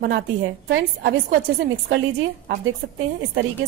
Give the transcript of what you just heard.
बनाती है। फ्रेंड्स, अब इसको अच्छे से मिक्स कर लीजिए। आप देख सकते हैं इस तरीके।